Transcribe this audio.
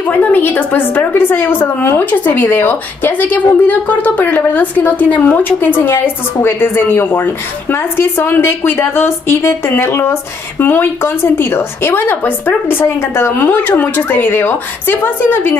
Bueno, amiguitos, pues espero que les haya gustado mucho este video. Ya sé que fue un video corto, pero la verdad es que no tiene mucho que enseñar estos juguetes de newborn. Más que son de cuidados y de tenerlos muy consentidos. Y bueno, pues espero que les haya encantado mucho, mucho este video. Si fue así, no olviden